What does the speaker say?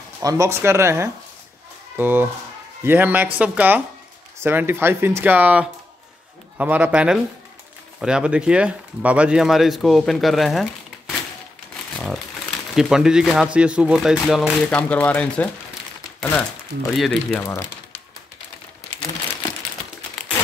Unbox कर रहे हैं। तो ये है मैक्सअप का 75 इंच का हमारा पैनल। और यहाँ पे देखिए बाबा जी हमारे इसको ओपन कर रहे हैं, और कि पंडित जी के हाथ से ये शुभ होता है इसलिए हम लोग ये काम करवा रहे हैं इनसे, है ना। और ये देखिए हमारा।